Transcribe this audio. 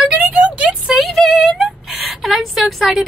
I'm gonna go get Saven! And I'm so excited.